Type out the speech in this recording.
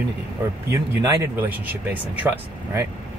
Unity, or united relationship based on trust, right?